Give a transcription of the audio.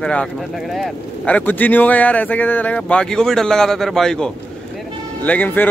तेरे हाथ में। डर लग रहा है यार। अरे कुछ ही नहीं होगा यार, ऐसे कैसे चलेगा। बाकी को भी डर लगा था तेरे भाई को, लेकिन फिर।